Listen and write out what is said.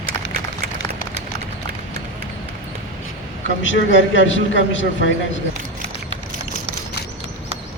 Commissioner గారికి, additional commissioner finance గారికి.